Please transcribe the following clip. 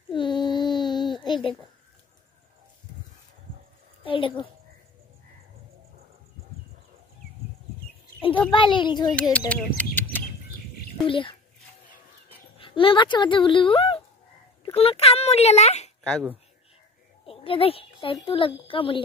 ଏଇ ଦେଖ, ଏଇ ଦେଖ, ଯୋଉ ପାଇଲେନି। ଦେଖ, ବୁଲିବା। ଆମେ ବାଛ ବାଛ ବୁଲିବୁ। ତୁ কোনো କାମୁଡ଼ିଲା। କାହାକୁ? ଦେଖ, ତୁ କାମୁଡ଼ିଲା।